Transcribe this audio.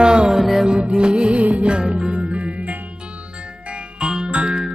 රැව්දේ යලි.